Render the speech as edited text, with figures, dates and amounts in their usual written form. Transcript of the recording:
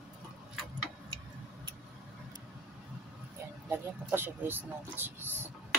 Yan, lagyan ko pa siya guys ng cheese.